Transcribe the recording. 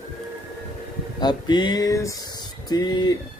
Habis di.